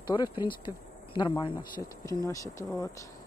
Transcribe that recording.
Который, в принципе, нормально все это переносит. Вот.